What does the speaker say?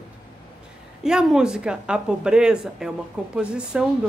E a música A Pobreza é uma composição do